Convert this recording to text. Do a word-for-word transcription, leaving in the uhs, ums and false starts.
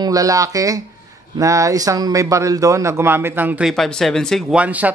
Lalaki na isang may baril doon na gumamit ng three five seven SIG. One shot.